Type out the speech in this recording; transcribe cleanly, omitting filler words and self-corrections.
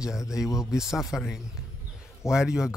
They will be suffering while you are.